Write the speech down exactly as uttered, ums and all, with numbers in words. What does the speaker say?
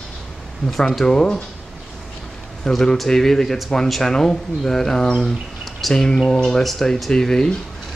On the front door, a little T V that gets one channel, that um, Timor Leste T V.